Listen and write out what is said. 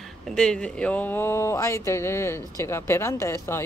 근데 요 아이들 제가 베란다에서.